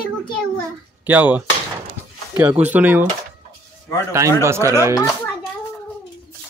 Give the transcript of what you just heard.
क्या हुआ? क्या हुआ? क्या कुछ तो नहीं हुआ, टाइम पास कर रहा है।